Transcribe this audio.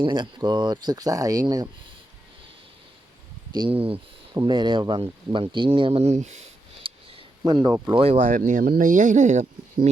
นะครับก็ศึกษาเองนะครับ กิ่งผมได้แล้วบางกิ่งเนี่ยมัน เหมือนดอกลอยไว้แบบนี้มันไม่ใหญ่เลยครับ